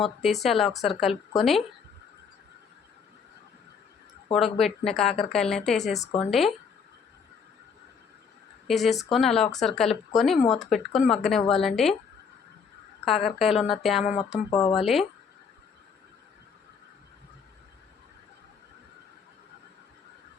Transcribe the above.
మూత తీసి అలా ఒకసారి కలుపుకొని ఉడకబెట్టిన కాకరకాయలను అయితే వేసేసుకోండి. వేసేసుకొని అలా ఒకసారి కలుపుకొని మూత పెట్టుకొని మగ్గనివ్వాలండి. కాకరకాయలు ఉన్న తేమ మొత్తం పోవాలి.